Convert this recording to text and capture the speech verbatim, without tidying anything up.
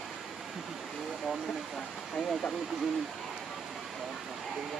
ហើយចាប់នេះពីនេះ។